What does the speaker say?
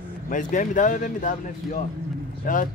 Mas BMW é BMW, né, filho? Ó, ela